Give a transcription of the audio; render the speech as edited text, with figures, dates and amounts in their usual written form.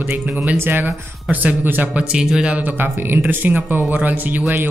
देखने को मिल जाएगा और सभी कुछ आपका चेंज हो जाता है। तो काफ़ी इंटरेस्टिंग आपका ओवरऑल जो UI है।